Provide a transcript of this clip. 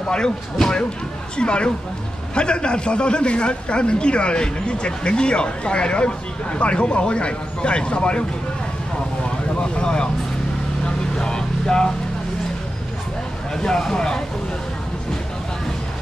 500两，500两，400两，还在那沙沙声声啊，加两支落来，两支一两支哦，加起来120块100块钱，这300两，300按怎样？加，来这按怎样？